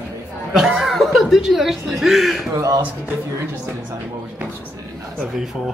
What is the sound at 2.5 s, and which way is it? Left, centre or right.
Speech, right.